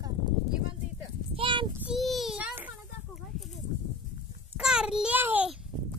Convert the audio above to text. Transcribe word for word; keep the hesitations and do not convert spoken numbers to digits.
हे आमची कारली आहे.